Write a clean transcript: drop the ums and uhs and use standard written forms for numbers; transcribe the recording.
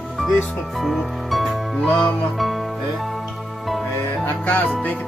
Desconforto, lama, né? A casa tem que